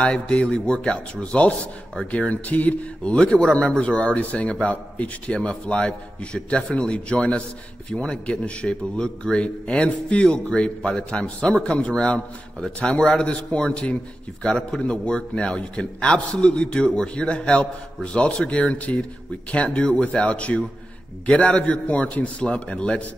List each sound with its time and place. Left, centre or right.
0.0 s a man's voice: centre